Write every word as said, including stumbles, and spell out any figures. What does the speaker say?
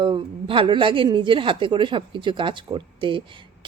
ভালো লাগে নিজের হাতে করে সব কিছু কাজ করতে।